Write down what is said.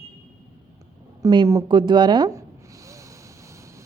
మీ ముక్కు ద్వారా.